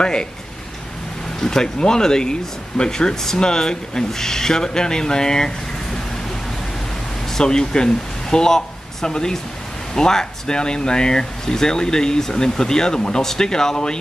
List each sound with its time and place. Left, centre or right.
0.0 s speech: left
1.4 s speech: centre
7.3 s speech: centre